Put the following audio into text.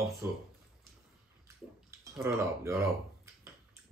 9수, 39, 19.